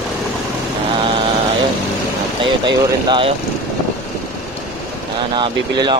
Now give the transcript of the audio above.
Ayun, tayo-tayo rin tayo. Nabibili lang.